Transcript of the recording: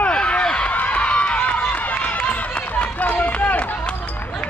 Go, let's go.